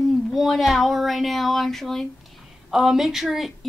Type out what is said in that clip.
1 hour right now, actually. Make sure